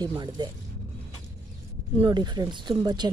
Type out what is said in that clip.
ಮಾಡಿದೆ. ನೋಡಿ ಫ್ರೆಂಡ್ಸ್, ತುಂಬ ಚೆನ್ನಾಗಿ.